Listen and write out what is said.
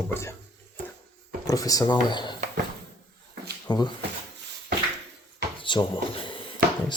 Роблять професіонали в цьому. І